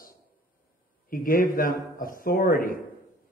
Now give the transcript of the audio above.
He gave them authority.